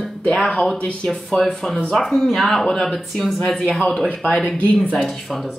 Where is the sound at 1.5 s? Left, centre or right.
Centre.